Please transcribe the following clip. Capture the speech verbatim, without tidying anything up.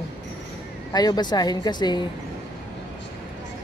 Ayaw basahin kasi.